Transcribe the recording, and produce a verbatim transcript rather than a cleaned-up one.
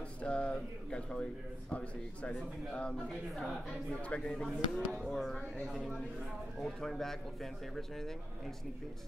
Uh, you guys probably obviously excited. Um, can we expect anything new or anything old coming back, old fan favorites or anything? Any sneak peeks?